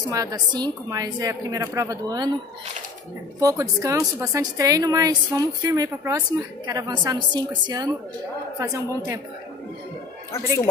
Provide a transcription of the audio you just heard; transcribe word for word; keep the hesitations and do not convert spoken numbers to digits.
Acostumada a cinco, mas é a primeira prova do ano. Pouco descanso, bastante treino, mas vamos firme aí para a próxima. Quero avançar no cinco esse ano, fazer um bom tempo. Obrigada.